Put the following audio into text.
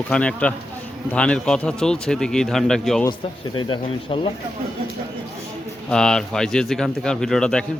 ওখানে একটা ধানের কথা চলছে, দেখি এই ধানটা কি অবস্থা সেটাই দেখাবো ইনশাল্লাহ। আর ভাই যে যেখান থেকে আর ভিডিওটা দেখেন।